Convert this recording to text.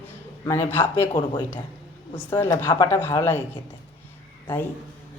মানে ভাপে করবো এটা, বুঝতে পারলে? ভাপাটা ভালো লাগে খেতে, তাই।